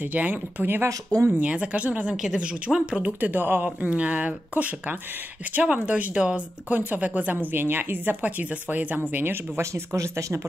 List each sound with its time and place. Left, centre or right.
0.0 s speech: right
1.3 s speech: right
3.9 s speech: centre
9.6 s speech: right